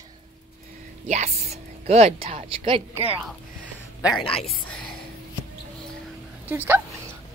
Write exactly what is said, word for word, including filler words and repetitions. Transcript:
Yes. Good touch. Good girl. Very nice. Dibs, come.